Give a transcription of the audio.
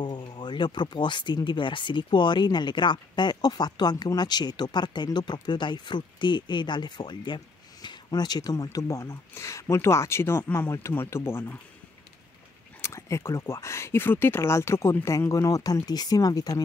Li ho proposti in diversi liquori, nelle grappe, ho fatto anche un aceto partendo proprio dai frutti e dalle foglie. Un aceto molto buono, molto acido ma molto molto buono. Eccolo qua. I frutti tra l'altro contengono tantissima vitamina.